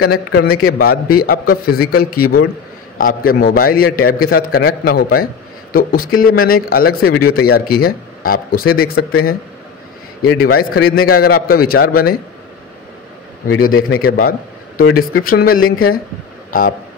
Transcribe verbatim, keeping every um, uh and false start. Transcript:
Connect करने के बाद भी आपका फिज़िकल कीबोर्ड आपके मोबाइल या टैब के साथ कनेक्ट ना हो पाए, तो उसके लिए मैंने एक अलग से वीडियो तैयार की है, आप उसे देख सकते हैं। ये डिवाइस ख़रीदने का अगर आपका विचार बने वीडियो देखने के बाद, तो डिस्क्रिप्शन में लिंक है, आप।